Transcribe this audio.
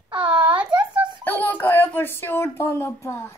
Aw, that's so sweet. And look, I have a shield on the back.